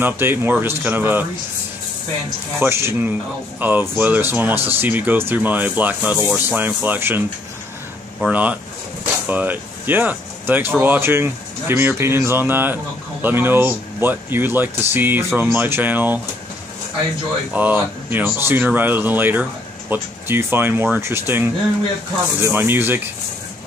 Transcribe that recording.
Update, more of just kind of a question of whether someone wants to see me go through my black metal or slam collection or not. But yeah, thanks for watching. Give me your opinions on that. Let me know what you'd like to see from my channel. I enjoy You know, sooner rather than later. What do you find more interesting? Is it my music?